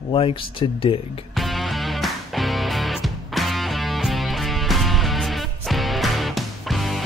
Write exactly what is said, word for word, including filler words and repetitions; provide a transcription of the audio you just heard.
Likes to dig.